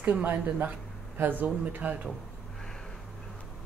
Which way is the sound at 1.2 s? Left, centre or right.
Right.